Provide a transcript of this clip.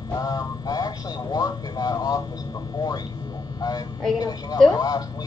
I actually worked in that office before you. I'm Are you gonna do finishing up my it? last week.